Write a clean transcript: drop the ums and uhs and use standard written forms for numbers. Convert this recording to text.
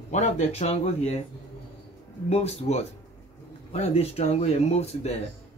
One of the triangle here moves to what? One of this triangle here moves to the